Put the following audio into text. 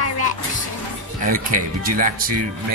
Direction. Okay, would you like to